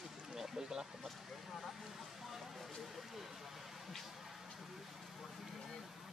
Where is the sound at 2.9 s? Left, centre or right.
Centre.